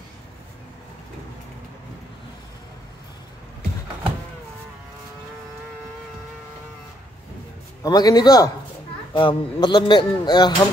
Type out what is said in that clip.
আমাকে নিবা? मतलब हम।